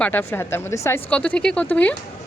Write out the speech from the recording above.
Butterfly হাতার মধ্যে। Size কত থেকে কত ভাইয়া?